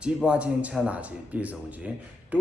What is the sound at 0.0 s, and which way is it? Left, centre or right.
Speech, centre.